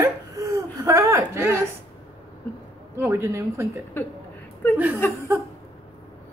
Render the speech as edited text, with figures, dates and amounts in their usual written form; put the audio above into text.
Alright, cheers. Oh, we didn't even clink it.